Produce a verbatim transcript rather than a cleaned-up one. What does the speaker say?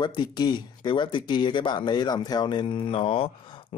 WebTiki, cái WebTiki cái bạn ấy làm theo nên nó.